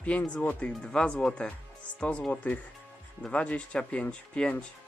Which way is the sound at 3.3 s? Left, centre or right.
Centre.